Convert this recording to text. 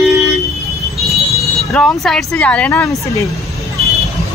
Wrong side से जा रहे हैं ना हम, इसलिए।